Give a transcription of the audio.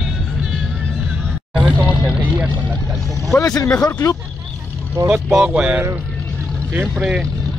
A ver cómo se veía con las calzones. ¿Cuál es el mejor club? Hot Power. Siempre.